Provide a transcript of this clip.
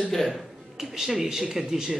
دراهم. كيفاش هي الشركات ديال؟